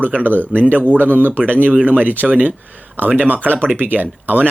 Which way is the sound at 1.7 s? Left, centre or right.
Right.